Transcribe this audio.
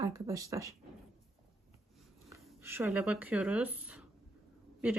Arkadaşlar. Şöyle bakıyoruz.